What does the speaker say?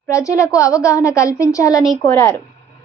ప్రజలకు అవగాహన కల్పించాలని కోరారు.